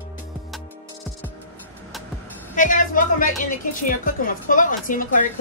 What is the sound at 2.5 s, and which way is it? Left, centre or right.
A woman's voice, left.